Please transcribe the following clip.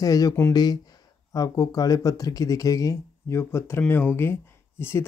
ये जो कुंडी आपको काले पत्थर की दिखेगी, जो पत्थर में होगी। इसी।